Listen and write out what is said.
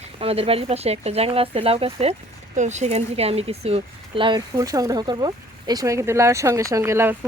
আমাদের বাড়ির পাশে একটা জাংলা আছে, লাউ গাছে, তো সেখান থেকে আমি কিছু লাউয়ের ফুল সংগ্রহ করব। এই সময় কিন্তু লাউয়ের সঙ্গে সঙ্গে লাউয়ের ফুল।